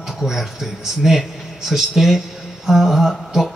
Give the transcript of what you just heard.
とこうやるというですね。そして、あーと。